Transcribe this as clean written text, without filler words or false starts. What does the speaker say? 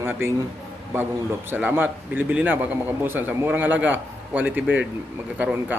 Ating bagong loop. Salamat. Bili-bili na, baka makabusan sa murang halaga. Quality bird, magkakaroon ka.